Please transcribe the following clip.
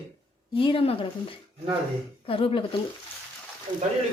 ஈரமாக கிடக்கும். என்னது? கருவேப்பிலை கொத்தமல்லி. தண்ணி.